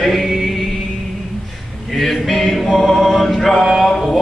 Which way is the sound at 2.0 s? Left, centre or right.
Centre.